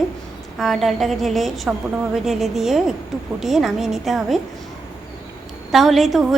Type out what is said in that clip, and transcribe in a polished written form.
আর ডালটাকে ঢেলে সম্পূর্ণভাবে ঢেলে দিয়ে একটু ফুটিয়ে নামিয়ে নিতে হবে, তাহলেই তো।